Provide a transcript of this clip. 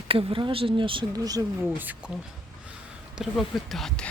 Таке враження, що дуже вузько. Треба питати.